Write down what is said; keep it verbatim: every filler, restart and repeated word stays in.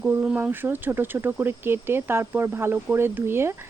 গরুর মাংস ছোট ছোট করে কেটে তারপর ভালো করে ধুয়ে।